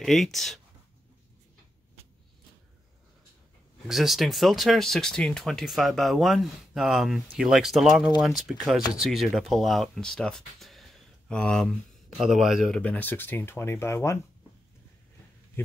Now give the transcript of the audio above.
8. Existing filter, 1625 by 1. He likes the longer ones because it's easier to pull out and stuff. Otherwise, it would have been a 1620 by 1. He